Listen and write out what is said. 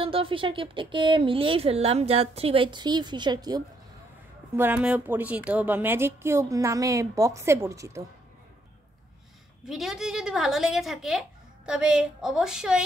পর্যন্ত ফিশার কিউবটাকে মিলিয়েই ফেললাম, যা 3x3 fisher cube নামেও পরিচিত বা ম্যাজিক কিউব নামে বক্সে পরিচিত। ভিডিওটি যদি ভালো লেগে থাকে তবে অবশ্যই।